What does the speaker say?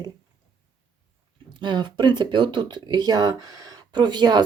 В принципі, отут я пров'язую.